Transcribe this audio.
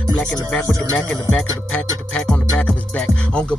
Black in the back with the Mac in the back of the pack with the pack on the back of his back. I don't give